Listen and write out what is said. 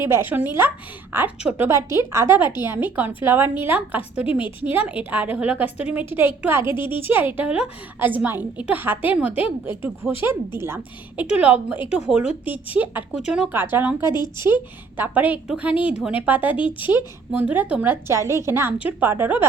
বেসন নিলাম, আর ছোটো বাটির আধা বাটি আমি কর্নফ্লাওয়ার নিলাম, কাস্তুরি মেথি নিলাম। আর হলো কাস্তুরি মেথিটা একটু আগে দিয়ে দিয়েছি, আর এটা হলো আজমাইন একটু হাতের মধ্যে একটু ঘষে দিলাম, একটু হলুদ দিচ্ছি, আর কুচনো কাঁচা লঙ্কা দিচ্ছি, তারপরে একটুখানি ধনে পাতা দিচ্ছি। বন্ধুরা, তোমরা চাইলে এখানে আমচুর পাউডারও।